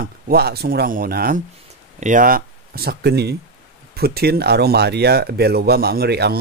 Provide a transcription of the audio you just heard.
Ua a·songrangona ia sakgni Putin aro Maria Belova ma·ang re·ang.